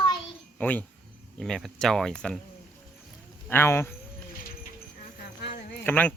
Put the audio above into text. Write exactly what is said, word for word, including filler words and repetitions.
โอ้ย อีแม่พระจอยสัน เอา กำลัง